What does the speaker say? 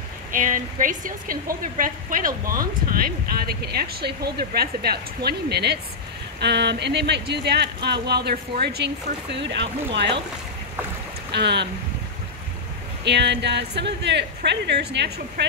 And gray seals can hold their breath quite a long time. They can actually hold their breath about 20 minutes. And they might do that while they're foraging for food out in the wild. And some of the predators, natural predators,